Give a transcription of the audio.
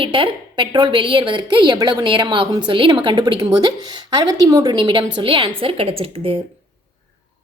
Litre petrol வெளியேறுவதற்கு எவ்வளவு நேரம் ஆகும் சொல்லி நம்ம கண்டுபிடிக்கும் போது 63 நிமிடம் சொல்லி ஆன்சர் கிடைச்சிருக்குது.